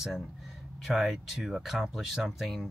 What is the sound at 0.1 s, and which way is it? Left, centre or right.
Speech, centre.